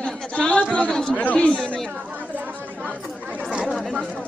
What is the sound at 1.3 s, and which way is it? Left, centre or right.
Speech, left.